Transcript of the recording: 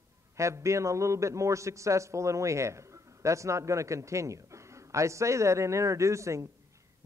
Have been a little bit more successful than we have. That's not going to continue. I say that in introducing.